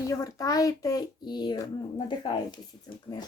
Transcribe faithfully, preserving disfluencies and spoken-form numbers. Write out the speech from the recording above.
Її гортаєте і, ну, надихаєтеся цю книжку.